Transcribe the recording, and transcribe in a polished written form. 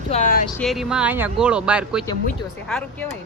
આ શેરીમાં અહીંયા ગોળો બહાર કોઈ મૂક્યો છે, સારું કહેવાય.